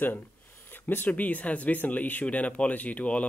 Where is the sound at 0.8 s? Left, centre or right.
Left.